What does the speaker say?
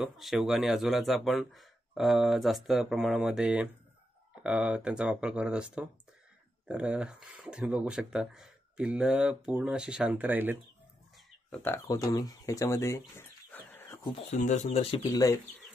शेवगा आणि अजोलाचा आपण जास्त प्रमाणामध्ये त्यांचा वापर करत असतो. तर तुम्ही बघू शकता पिल्लं पूर्ण अशी शांत राहिलेत. तर दाखवतो मी, ह्याच्यामध्ये खूप सुंदर सुंदर अशी पिल्लं आहेत.